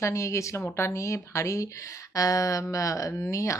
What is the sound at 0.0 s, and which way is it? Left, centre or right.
A woman's voice, left.